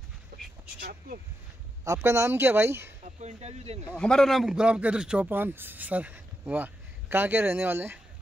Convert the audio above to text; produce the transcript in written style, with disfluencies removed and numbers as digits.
आपका नाम क्या भाई? आपको इंटरव्यू देंगे। हमारा नाम गुलाम कादिर चौपान सर। वाह, कहाँ के रहने वाले हैं?